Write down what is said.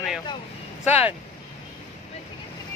Saan?